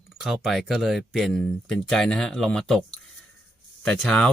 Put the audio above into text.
เข้าไปก็เลยเปลี่ยนใจนะฮะลองมาตก แต่เช้า